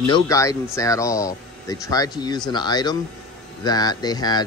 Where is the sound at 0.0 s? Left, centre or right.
Centre.